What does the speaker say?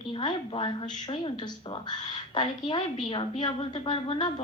কি হয়? বয় হস্যই অন্তস্থ, তাহলে কি হয়? বিয়। বিয় বলতে পারবো না।